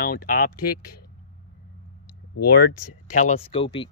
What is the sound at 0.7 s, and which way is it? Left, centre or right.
Speech, left.